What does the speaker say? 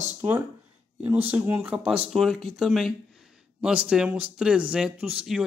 E no segundo capacitor aqui também nós temos 380